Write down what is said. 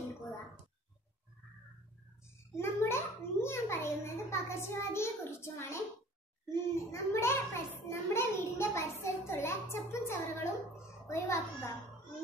നിൽക്കുക. ഇനി ഞാൻ പറയുന്നത് പകർച്ചവ്യാധിയെ കുറിച്ചുമാണ്. നമ്മുടെ വീടിന്റെ പരിസരത്തുള്ള ചപ്പും ചവറുകളും ഒഴിവാക്കുക.